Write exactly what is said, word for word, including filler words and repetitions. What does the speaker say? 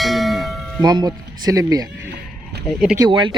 সেলিম মিয়া। মোহাম্মদ সেলিম মিয়া। এ- এটা কি ওয়াইল্ড?